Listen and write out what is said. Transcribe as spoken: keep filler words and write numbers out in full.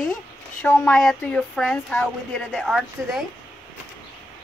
Show Maya to your friends how we did the art today.